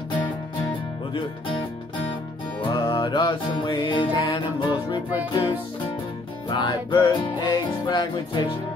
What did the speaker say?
We'll do it. What are some ways animals reproduce? Live birth, eggs, fragmentation.